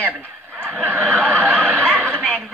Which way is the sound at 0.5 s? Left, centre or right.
Right.